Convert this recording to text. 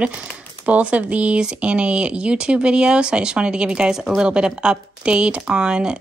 Both of these in a YouTube video, so I just wanted to give you guys a little bit of update on